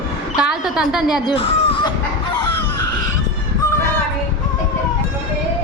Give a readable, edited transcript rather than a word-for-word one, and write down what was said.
కాలుతో తంతంది అది చూడు.